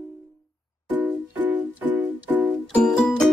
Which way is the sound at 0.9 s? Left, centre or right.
Centre.